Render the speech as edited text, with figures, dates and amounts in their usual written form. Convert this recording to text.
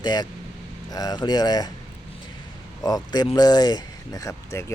แตก เขาเรียกอะไร ออกเต็มเลยนะครับ แตก